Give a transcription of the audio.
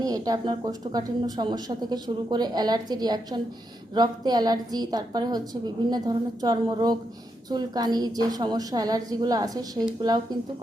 এটা আপনার কোষ্ঠকাঠিন্য সমস্যা থেকে শুরু করে অ্যালার্জি রিয়াকশান, রক্তে অ্যালার্জি, তারপরে হচ্ছে বিভিন্ন ধরনের চর্মরোগ, চুলকানি, যে সমস্যা অ্যালার্জিগুলো আছে সেইগুলাও কিন্তু।